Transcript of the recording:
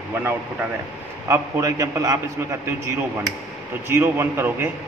1 output आ गया। अब for example आप इसमें करते हो 0 1, तो 0 1 करोगे।